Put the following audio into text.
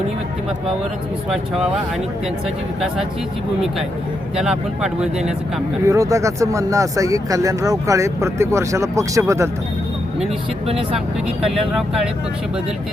दोन्ही व्यक्तिमत्वावरच विश्वास ठेवावा आणि त्यांचा जी विकासाची जी भूमिका आहे त्याला आपण पाठबळ देण्याचं काम करावं. विरोधकाचं म्हणणं असं आहे की कल्याणराव काळे प्रत्येक वर्षाला पक्ष बदलतात. मी निश्चितपणे सांगतो की कल्याणराव काळे पक्ष बदलते.